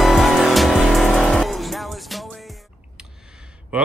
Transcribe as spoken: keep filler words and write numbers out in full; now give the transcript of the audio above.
Well,